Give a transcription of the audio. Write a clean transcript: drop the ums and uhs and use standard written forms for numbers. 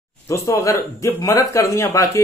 दोस्तों अगर गिफ्ट मदद करनी है बाकी।